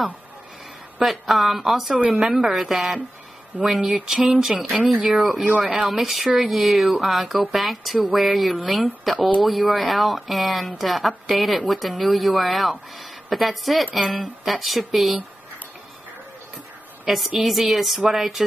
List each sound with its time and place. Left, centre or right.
1.0 s speech: centre
2.0 s a woman's voice: right
2.5 s speech: centre
3.8 s a woman's voice: centre
5.1 s speech: centre
17.1 s speech: centre